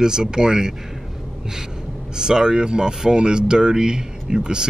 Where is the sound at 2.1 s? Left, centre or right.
Centre.